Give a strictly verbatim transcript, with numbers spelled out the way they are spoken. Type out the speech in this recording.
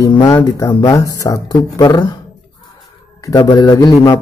lima ditambah satu per, kita balik lagi lima.